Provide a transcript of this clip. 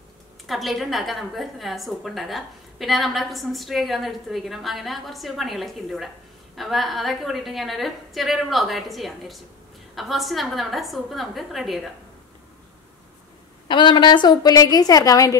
Cutlet ഉണ്ടാക്കാം, നമുക്ക് soup ഉണ്ടാക്കാം. പിന്നെ നമ്മുടെ ക്രിസ്മസ് ട്രീ ഒക്കെ ഒന്ന് എടുത്ത് വെക്കണം. അങ്ങനെ കുറച്ച് പണികളൊക്കെ ഉണ്ട് ഇവിടെ. അപ്പൊ അതൊക്കെ കൂടിയിട്ട് ഞാനൊരു ചെറിയൊരു വ്ളോഗായിട്ട് ചെയ്യാമെന്ന് വിചാരിച്ചു. അപ്പൊ ഫസ്റ്റ് നമുക്ക് നമ്മുടെ സൂപ്പ് നമുക്ക് റെഡിയാക്കാം. അപ്പൊ നമ്മുടെ സൂപ്പിലേക്ക് ചേർക്കാൻ വേണ്ടി.